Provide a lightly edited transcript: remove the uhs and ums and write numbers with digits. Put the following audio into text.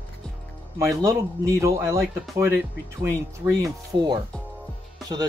My little needle, I like to put it between 3 and 4 so that